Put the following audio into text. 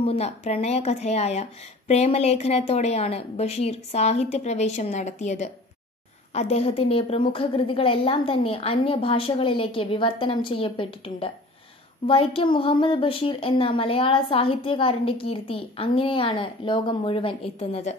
പ്രണയകഥയായ പ്രേമലേഖനത്തോടെയാണ് ബഷീർ സാഹിത്യപ്രവേശം നടത്തിയത്. അദ്ദേഹത്തിന്റെ പ്രമുഖ കൃതികളെല്ലാം തന്നെ അന്യഭാഷകളിലേക്ക് വിവർത്തനം ചെയ്യപ്പെട്ടിട്ടുണ്ട്. വൈക്കം മുഹമ്മദ് ബഷീർ എന്ന മലയാള സാഹിത്യകാരന്റെ കീർത്തി അങ്ങനെയാണ് ലോകം മുഴുവൻ എത്തുന്നത്.